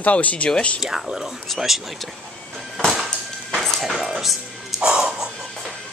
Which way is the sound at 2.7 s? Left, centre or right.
Centre.